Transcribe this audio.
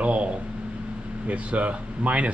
All. It's minus.